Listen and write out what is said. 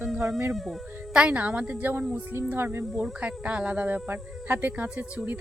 ধর্মের বউ, তাই না? আমাদের যেমন মুসলিম ধর্মে বোরখা একটা আলাদা ব্যাপার, হাতে কাঁচের চুড়ি।